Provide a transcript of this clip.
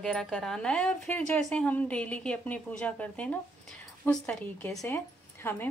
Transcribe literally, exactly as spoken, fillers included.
वगैरह कराना है। और फिर जैसे हम डेली की अपनी पूजा करते हैं ना, उस तरीके से हमें।